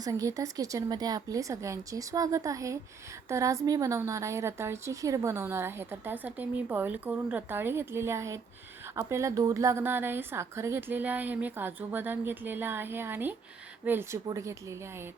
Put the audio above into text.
संगीताच किचनमध्ये आपले सगळ्यांचे स्वागत आहे. तर आज मी बनवणार आहे रताळीची खीर बनवणार आहे. तर त्यासाठी मी बॉईल करून रताळे घेतलेले आहेत. आपल्याला दूध लागणार आहे, साखर घेतलेले आहे, मी काजू बदाम घेतलेला आहे आणि वेलची पूड घेतलेली आहे.